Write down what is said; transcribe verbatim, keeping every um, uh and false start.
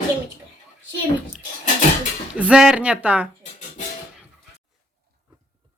Семечка. Семечка. Зернята.